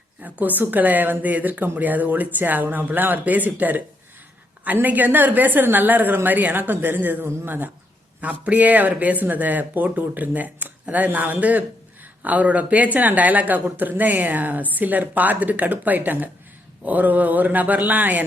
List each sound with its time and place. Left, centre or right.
0.2 s speech: right